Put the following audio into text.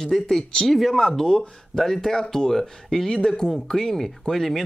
De detetive amador da literatura e lida com o crime com elementos.